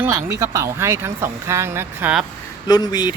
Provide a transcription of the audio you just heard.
ข้างหลังมีกระเป๋าให้ทั้งสองข้างนะครับ รุ่น V